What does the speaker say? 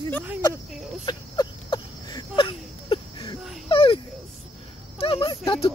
Ai, meu Deus. Ai, ai, meu Deus. Ai, Tá tudo.